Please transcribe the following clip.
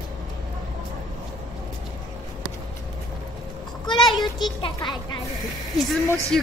小倉行きって書いてある。出雲市。